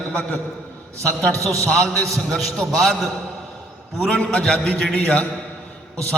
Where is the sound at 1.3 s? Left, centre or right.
Right.